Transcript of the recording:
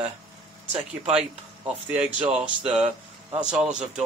Take your pipe off the exhaust there. That's all as I've done.